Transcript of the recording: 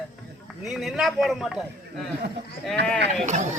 நீ நின்னா போட மாட்ட. ஏய்.